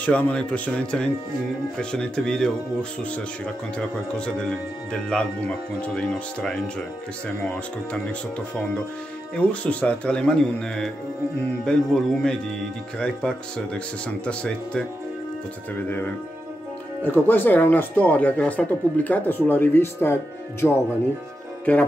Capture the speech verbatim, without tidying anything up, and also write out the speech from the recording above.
Dicevamo nel precedente, precedente video, Ursus ci racconterà qualcosa del, dell'album appunto dei No Strange che stiamo ascoltando in sottofondo, e Ursus ha tra le mani un, un bel volume di, di Crepax del sessantasette, potete vedere. Ecco, questa era una storia che era stata pubblicata sulla rivista Giovani, che era